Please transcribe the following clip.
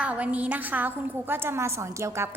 วันนี้นะคะคุณครูก็จะมาสอนเกี่ยวกับ